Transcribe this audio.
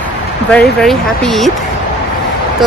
Very very happy Eid. তো।